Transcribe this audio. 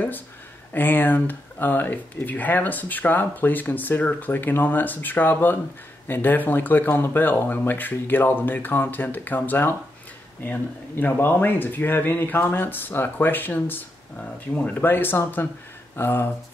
And if you haven't subscribed, please consider clicking on that subscribe button, and definitely click on the bell and make sure you get all the new content that comes out. And, you know, by all means, if you have any comments, questions, if you want to debate something,